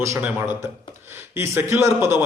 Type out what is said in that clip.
ಘೋಷಣೆ ಮಾಡುತ್ತೆ. ಈ ಸೆಕ್ಯುಲರ್ ಪದವನ್ನು.